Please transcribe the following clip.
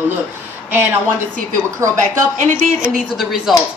Look, and I wanted to see if it would curl back up, and it did, and these are the results.